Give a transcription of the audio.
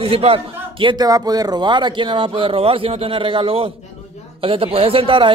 Participar. ¿Quién te va a poder robar? ¿A quién le vas a poder robar si no tenés regalo vos? O sea, te podés sentar ahí.